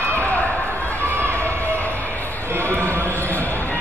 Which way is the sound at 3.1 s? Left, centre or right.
Left.